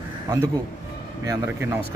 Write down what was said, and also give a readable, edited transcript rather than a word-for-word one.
అందుకు మీ అందరికీ నమస్కారం.